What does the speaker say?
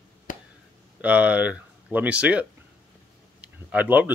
Let me see it. I'd love to